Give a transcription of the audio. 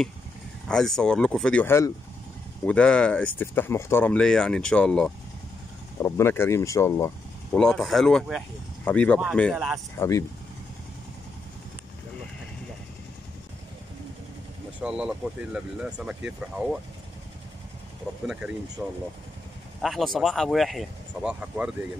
عايز أصور لكم فيديو حلو، وده استفتاح محترم ليا يعني ان شاء الله. ربنا كريم ان شاء الله، ولقطه حلوة. حبيبي أبو حميد، حبيبي. ما شاء الله لا قوة الا بالله، سمك يفرح اهو، ربنا كريم ان شاء الله. أحلى صباح أبو يحيى. صباحك ورد يا جميل.